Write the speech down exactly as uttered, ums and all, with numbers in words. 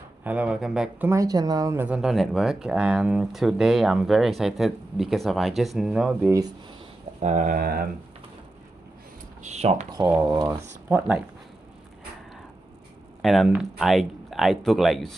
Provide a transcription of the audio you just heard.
Hello, welcome back to my channel, Mazondo Network, and today I'm very excited because of I just know this um, shop called Spotlight, and I'm, I I took like.